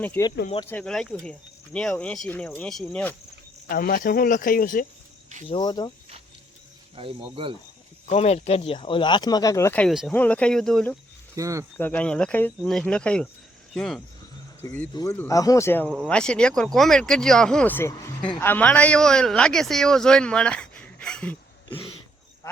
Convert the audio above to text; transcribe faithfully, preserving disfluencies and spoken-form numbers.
એટલું મોટરસાઇકલ હાક્યું છે, નેવ એસી નેવ એસી નેવ. આ માથે શું લખાયું છે જોવો તો. આ મોગલ. કોમેન્ટ કરજો. ઓલું હાથમાં કાંઈક લખાયું છે, શું લખાયું હતું ઓલું? ક્યાં? કાંઈક અહીંયા લખાયું નહીં લખાયું? ક્યાં? તો ઈ તો ઓલું. આ શું છે? વાંચીને એકવાર કોમેન્ટ કરજો, આ શું છે? આ માણા એવો લાગે છે, એવો જોઈને માણા.